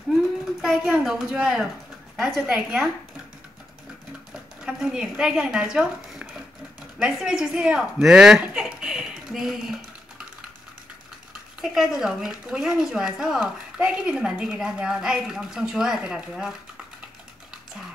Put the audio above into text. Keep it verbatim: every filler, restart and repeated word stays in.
음, 딸기향 너무 좋아요. 나죠, 딸기향? 감독님, 딸기향 나죠? 말씀해 주세요. 네. 네. 색깔도 너무 예쁘고 향이 좋아서 딸기 비누 만들기를 하면 아이들이 엄청 좋아하더라고요. 자,